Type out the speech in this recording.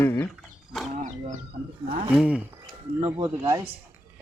కనిపిస్తుందా? దున్నపోతు గాయస్.